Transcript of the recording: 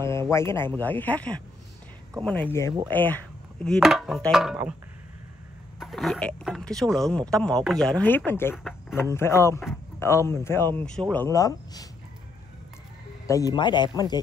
Quay cái này mà gửi cái khác ha. Có cái này về vô E gin còn ten bọng. Cái số lượng 181 bây giờ nó hiếm anh chị, mình phải ôm, mình phải ôm số lượng lớn, tại vì máy đẹp mấy anh chị.